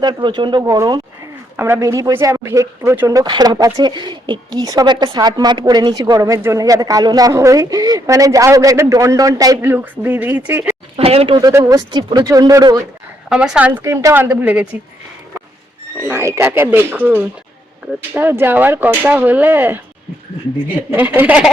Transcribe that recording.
তার প্রচন্ড গরম, আমরা বেরিয়ে পড়েছি। আর ভেক প্রচন্ড খারাপ আছে, এই কি সব একটা শার্ট মাট পরে নিয়েছি গরমের জন্য, যাতে কালো না হই। মানে যা হোক একটা ডন ডন টাইপ লুকস দিয়ে দিয়েছি। ভাই আমি টোটোতে বসছি, প্রচন্ড রোদ, আমার সানস্ক্রিনটাও আনতে ভুলে গেছি। নায়িকাকে দেখুন, কোথাও যাওয়ার কথা হলে।